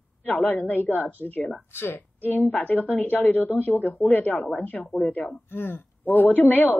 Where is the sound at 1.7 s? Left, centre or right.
Left.